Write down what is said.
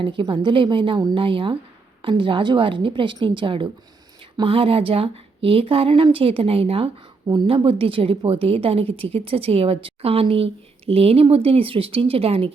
మందులేమైనా ఉన్నాయా అని రాజు వారిని ప్రశ్నించాడు. మహారాజా, ఏ కారణం చేతనైనా ఉన్న బుద్ధి చెడిపోతే దానికి చికిత్స చేయవచ్చు. కానీ లేని బుద్ధిని సృష్టించడానికి.